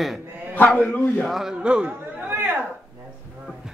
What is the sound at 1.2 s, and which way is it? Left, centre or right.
A man's voice, centre.